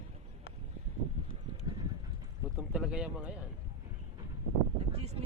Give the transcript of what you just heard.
Gutom talaga yung mga yan. Nagchismis.